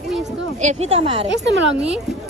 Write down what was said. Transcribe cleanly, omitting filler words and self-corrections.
ए फितामा अरे। यस्तोमा लग्ने।